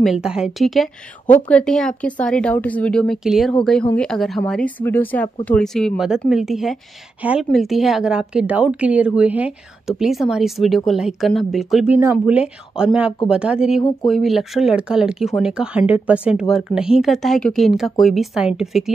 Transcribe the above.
मिलता है। ठीक है, होप करते हैं आपके सारे डाउट इस वीडियो में क्लियर हो गए होंगे। अगर हमारी इस वीडियो से आपको थोड़ी सी भी मदद मिलती है, हेल्प मिलती है, अगर आपके डाउट क्लियर हुए हैं तो प्लीज़ हमारी इस वीडियो को लाइक करना बिल्कुल भी ना भूलें। और मैं आपको बता दे रही हूँ, कोई भी लक्षण लड़का लड़की होने का 100% वर्क नहीं करता है, क्योंकि इनका कोई भी साइंटिफिकली